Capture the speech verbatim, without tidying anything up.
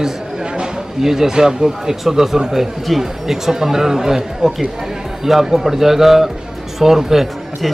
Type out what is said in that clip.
ये जैसे आपको एक सौ दस रुपये जी, एक सौ पंद्रह रुपये, ओके। ये आपको पड़ जाएगा सौ रुपये। अच्छा।